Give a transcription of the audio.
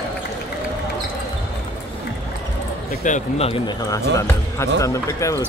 백다이브 겁나 하겠네. 형 하지도 않는 백다이브.